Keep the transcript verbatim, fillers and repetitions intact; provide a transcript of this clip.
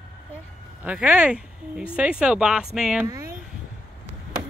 Yeah. Okay. You say so, boss man.